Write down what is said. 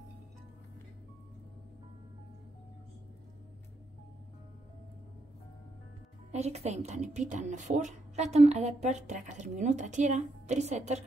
E rikthejmë tani pitën në furrë, vetëm edhe për 3-4 minuta tjera, derisa e tërë.